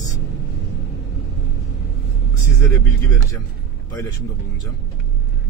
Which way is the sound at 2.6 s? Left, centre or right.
Centre.